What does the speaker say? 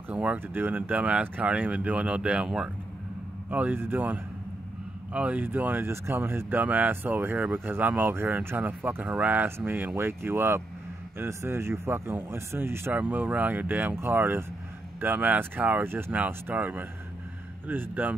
Work to do, and the dumbass coward ain't even doing no damn work. All he's doing is just coming his dumb ass over here because I'm over here and trying to fucking harass me and wake you up. And as soon as you start moving around your damn car, this dumbass coward just now starting. This dumb.